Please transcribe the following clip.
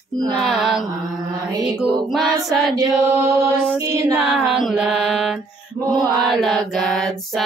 Nga ang mga higugma sa Dios kinahanglan moalagad sa.